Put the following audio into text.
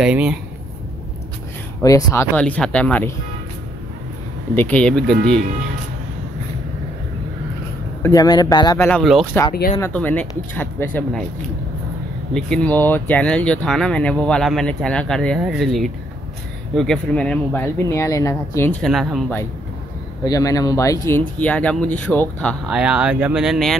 गई हुई हैं। और ये साथ वाली छत है हमारी, देखिए ये भी गंदी हुई है। जब मैंने पहला पहला व्लॉग स्टार्ट किया था ना तो मैंने इस छत पे से बनाई थी, लेकिन वो चैनल जो था ना मैंने वो वाला मैंने चैनल कर दिया था डिलीट, क्योंकि फिर मैंने मोबाइल भी नया लेना था, चेंज करना था मोबाइल। तो जब मैंने मोबाइल चेंज किया, जब मुझे शौक़ था आया, जब मैंने नया।